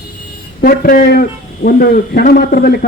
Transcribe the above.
ಕೊಟ್ರೆ ಒಂದು ಕ್ಷಣ ಮಾತ್ರದಲ್ಲಿ.